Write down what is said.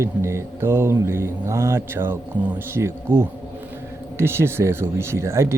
2 3 4 5 6 9 8 9 180ဆိုပြီးရှိတယ်။အဲ့